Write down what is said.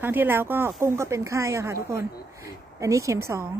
ครั้งที่แล้วก็กุ้งก็เป็นไข้อะค่ะทุกคน อันนี้เข็ม2